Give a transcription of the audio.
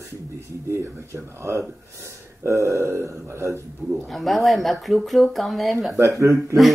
File des idées à ma camarade. Voilà, du boulot. Ah bah ouais, ma Clo-Clo quand même. Bah Clo-Clo.